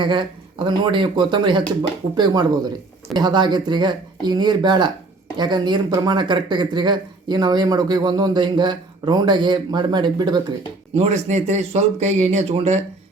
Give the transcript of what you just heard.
ಅದನ್ನು ನೋಡಿ ನೀವು ಕೊತ್ತಂಬರಿ ಹೆಚ್ಚು ಉಪಯೋಗ ಮಾಡ್ಬೋದು ರೀ. ಹದ ಆಗೈತ್ರಿ ಈಗ. ಈಗ ನೀರು ಬೇಡ, ಯಾಕಂದ್ರೆ ನೀರಿನ ಪ್ರಮಾಣ ಕರೆಕ್ಟ್ ಆಗೈತ್ರಿ ಈಗ. ಈಗ ನಾವು ಏನು ಮಾಡ್ಬೇಕು, ಈಗ ಒಂದೊಂದು ಹಿಂಗೆ ರೌಂಡಾಗಿ ಮಾಡಿ ಮಾಡಿ ಬಿಡ್ಬೇಕು ರೀ. ನೋಡಿ ಸ್ನೇಹಿತರೆ, ಸ್ವಲ್ಪ ಕೈಗೆ ಎಣ್ಣೆ ಹಚ್ಕೊಂಡು.